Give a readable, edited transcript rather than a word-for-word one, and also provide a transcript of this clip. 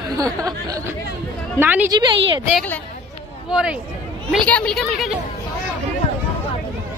नानी जी भी आई है, देख ले, वो रही। मिल गया मिल गया मिल गया।